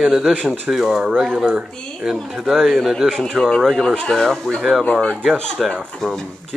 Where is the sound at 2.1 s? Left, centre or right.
Centre.